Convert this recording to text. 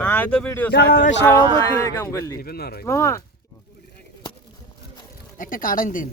আয় তো ভিডিও সভাপতি। কাম করলি। মামা। একটা কার্ড দেন।